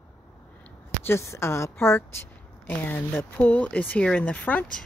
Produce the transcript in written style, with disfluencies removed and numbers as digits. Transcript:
Just parked, and the pool is here in the front.